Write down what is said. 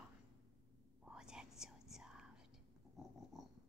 Oh, that's so soft.